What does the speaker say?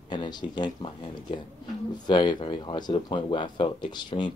And then she yanked my hand again, very, very hard, to the point where I felt extreme.